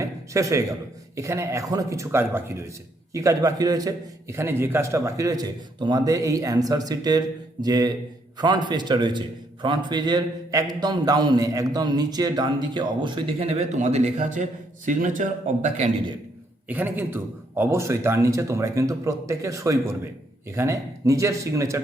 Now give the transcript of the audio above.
শেষ হয়ে গেল। এখানে এখনও কিছু কাজ বাকি রয়েছে। কী কাজ বাকি রয়েছে? এখানে যে কাজটা বাকি রয়েছে, তোমাদের এই অ্যান্সার শিটের যে ফ্রন্ট পেজটা রয়েছে, ফ্রন্ট পেজের একদম ডাউনে, একদম নিচে ডান দিকে অবশ্যই দেখে নেবে, তোমাদের লেখা আছে signature of the candidate. এখানে কিন্তু অবশ্যই তার নিচে তোমরা কিন্তু প্রত্যেকে সই করবে। এখানে নিজের সিগনেচার।